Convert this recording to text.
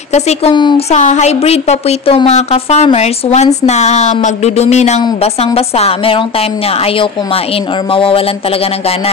Kasi kung sa hybrid pa po ito mga ka-farmers, once na magdudumi ng basang-basa, merong time na ayaw kumain or mawawalan talaga ng gana.